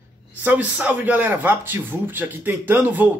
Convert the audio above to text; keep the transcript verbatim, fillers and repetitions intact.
Salve, salve, galera, VaptVupt aqui tentando voltar.